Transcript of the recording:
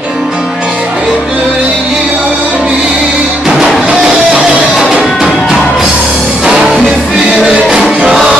Stranger to you and me. I can feel it.